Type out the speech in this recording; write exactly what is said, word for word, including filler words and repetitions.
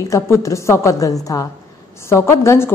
का पुत्र शौकतगंज था। शौकतगंज को।